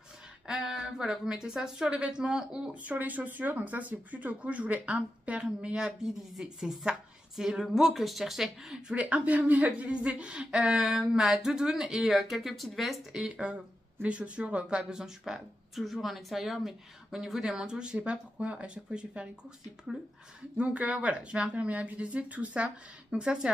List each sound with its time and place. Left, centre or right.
0.5 s speech: centre
2.8 s speech: right; by 8.9 s centre
8.9 s speech: right
20.5 s speech: centre